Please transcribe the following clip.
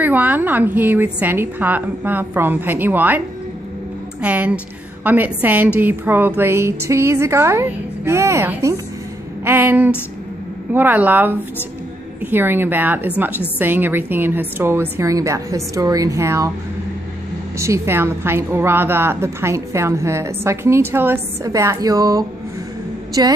Everyone, I'm here with Sandy Palmer from Paint Me White, and I met Sandy probably 2 years ago. Yeah, I think. And what I loved hearing about, as much as seeing everything in her store, was hearing about her story and how she found the paint, or rather the paint found her. So can you tell us about your journey?